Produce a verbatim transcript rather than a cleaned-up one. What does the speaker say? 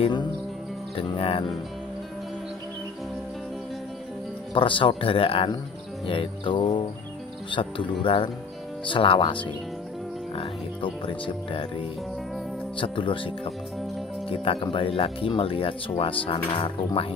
Dengan persaudaraan, yaitu seduluran selawase. Nah, itu prinsip dari Sedulur Sikep. Kita kembali lagi melihat suasana rumah.